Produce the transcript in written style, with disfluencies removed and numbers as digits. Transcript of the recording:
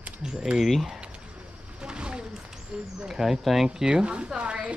There's 80. Okay, thank you. I'm sorry.